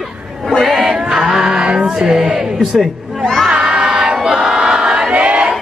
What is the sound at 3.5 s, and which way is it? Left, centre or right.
Crowd, centre.